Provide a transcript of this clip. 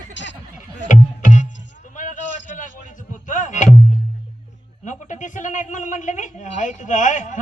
तुम्हाला काय वाटलं लागवडीचं पोत? मग कुठं दिसलं नाहीत म्हणून म्हणलं मी. आहे तुझं आहे.